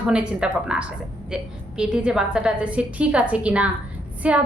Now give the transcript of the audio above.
ধরনের চিন্তা ভাবনা আসে যে পেটে যে বাচ্চাটা আছে সে ঠিক আছে কি না, সে।